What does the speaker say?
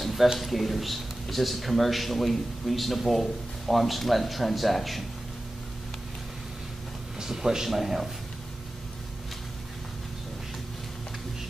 Investigators, is this a commercially reasonable arm's length transaction? That's the question I have. So she